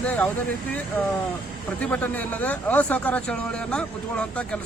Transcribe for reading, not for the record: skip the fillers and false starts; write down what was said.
ಯಾವುದೇ ರೀತಿ ಪ್ರತಿಭಟನೆ ಇಲ್ಲದೆ ಅಸಹಕಾರ ಚಳವಳಿಯನ್ನು ಕುತ್ಕೊಳ್ಳುವಂಥ ಕೆಲಸ.